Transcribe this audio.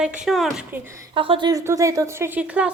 Książki. Ja chodzę już tutaj do trzeciej klasy.